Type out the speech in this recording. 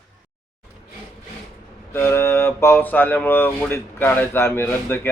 तर पाऊस आल्यामुळं उडीद काढायचा आम्ही रद्द केला.